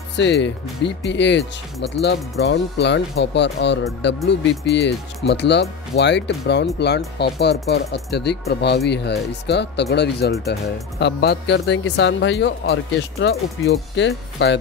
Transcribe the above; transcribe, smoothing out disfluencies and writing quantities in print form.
से BPH मतलब brown plant hopper और WBPH मतलब white brown plant hopper पर अत्यधिक प्रभावी है। इसका तगड़ा रिजल्ट है। अब बात करते हैं किसान भाइयों ऑर्केस्ट्रा उपयोग के फायदे।